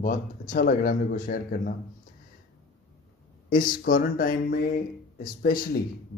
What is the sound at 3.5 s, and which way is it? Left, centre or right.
Speech, left.